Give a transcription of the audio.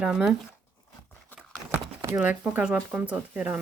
Otwieramy. Julek, pokaż łapką, co otwieramy.